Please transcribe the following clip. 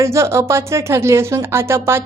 अर्ज अपात्र ठरले असून आता पात्र.